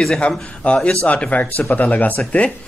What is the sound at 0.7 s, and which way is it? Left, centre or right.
Speech, left.